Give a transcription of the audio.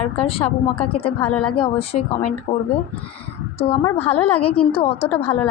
কার সাবু মাখা খেতে ভালো লাগে অবশ্যই কমেন্ট করবে। তো আমার ভালো লাগে, কিন্তু অতটা ভালো।